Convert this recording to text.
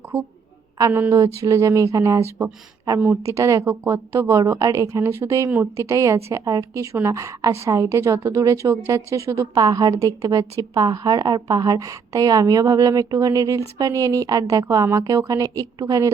খুব আনন্দ হচ্ছিলো যে আমি এখানে আসবো। আর মূর্তিটা দেখো কত বড়, আর এখানে শুধু এই মূর্তিটাই আছে আর কিছু না। আর সাইডে যত দূরে চোখ যাচ্ছে শুধু পাহাড় দেখতে পাচ্ছি, পাহাড় আর পাহাড়। তাই আমিও ভাবলাম একটুখানি রিলস বানিয়ে নিই। আর দেখো আমাকে ওখানে একটুখানি।